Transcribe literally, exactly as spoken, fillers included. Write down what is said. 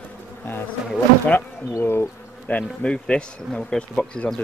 Uh, so here, work this one up. We'll then move this, and then we'll go to the boxes under.